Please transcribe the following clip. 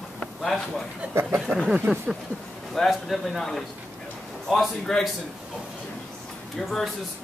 Last one. Last but definitely not least. Austin Gregson. Your verse is